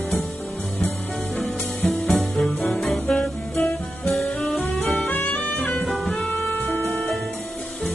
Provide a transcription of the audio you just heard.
(no speech)